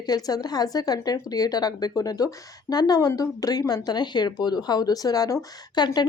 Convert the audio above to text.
ಕೆಲಸ ಅಂದರೆ as A content creator ಆಗಬೇಕು ಅನ್ನೋದು ನನ್ನ ಒಂದು ಡ್ರೀಮ್ ಅಂತಲೇ ಹೇಳ್ಬೋದು. ಹೌದು, ಸೊ ನಾನು ಕಂಟೆಂಟ್.